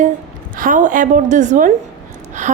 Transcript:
How about this one?